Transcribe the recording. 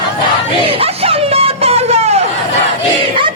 সামনে বলো।